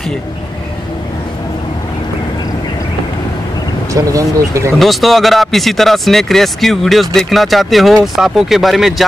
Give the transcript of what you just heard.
चलो जान दो उसको, जान। दोस्तों अगर आप इसी तरह snake rescue videos देखना चाहते हो, सांपों के बारे में।